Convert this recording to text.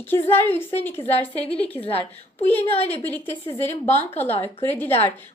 İkizler ve yükselen ikizler, sevgili ikizler, bu yeni ay ile birlikte sizlerin bankalar, krediler,